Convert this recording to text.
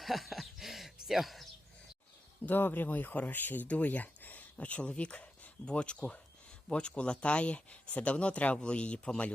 Все. Добре, мої хороші, йду я. А чоловік бочку латає. Все давно треба було її помалювати.